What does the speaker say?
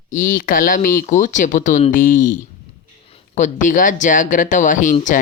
ఈ కల మీకు చెబుతుంది. కొద్దిగా జాగ్రత్త వహించండి.